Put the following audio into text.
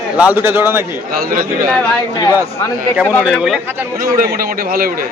লাল দুটো জোড়া নাকি? লাল দুটো জোড়া। গিরিবাজ। কেমন উড়ে এগুলো? মানে উড়ে মোটামুটি ভালো উড়ে।